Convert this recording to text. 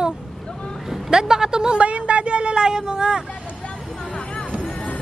Dad, baka tumumba yun, Daddy. Alalayan mo nga.